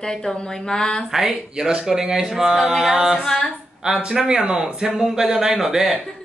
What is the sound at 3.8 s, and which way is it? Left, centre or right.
Speech, right.